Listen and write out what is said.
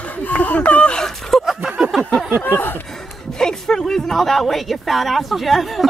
Thanks for losing all that weight, you fat ass Jeff.